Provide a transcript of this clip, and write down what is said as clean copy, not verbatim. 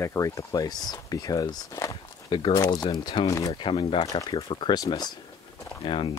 Decorate the place because the girls and Tony are coming back up here for Christmas, and